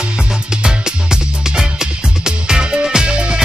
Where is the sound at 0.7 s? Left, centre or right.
Centre.